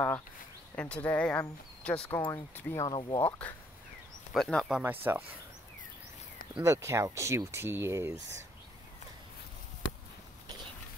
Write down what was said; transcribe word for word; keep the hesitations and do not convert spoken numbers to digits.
Uh, and today I'm just going to be on a walk, but not by myself. Look how cute he is.